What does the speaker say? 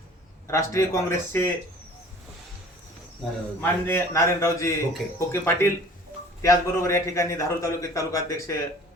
राष्ट्रीय काँग्रेसचे माननीय नारायणरावजी ओके पाटील, त्याचबरोबर या ठिकाणी धारूर तालुक्याचे तालुका अध्यक्ष.